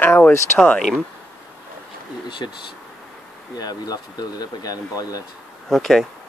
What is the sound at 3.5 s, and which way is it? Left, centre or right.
Speech, left.